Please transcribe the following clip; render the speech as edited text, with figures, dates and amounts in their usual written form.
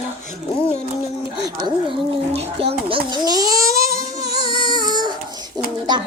입니다.